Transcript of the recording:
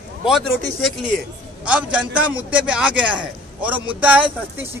बहुत रोटी सेक लिए, अब जनता मुद्दे पे आ गया है और वो मुद्दा है सस्ती।